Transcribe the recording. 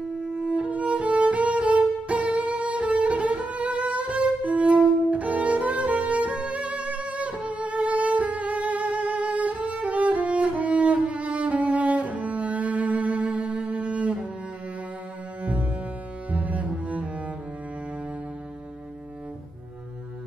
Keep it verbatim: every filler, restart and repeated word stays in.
(no speech)